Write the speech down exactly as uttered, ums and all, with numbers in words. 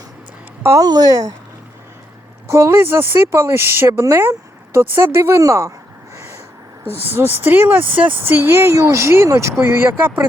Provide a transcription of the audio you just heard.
Але коли засипали щебнем, то це дивина. Зустрілася з цією жіночкою, яка при.